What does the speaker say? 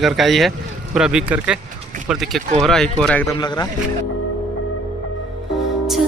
करके आई है पूरा भीग करके। ऊपर देखिए कोहरा ही कोहरा एकदम लग रहा है।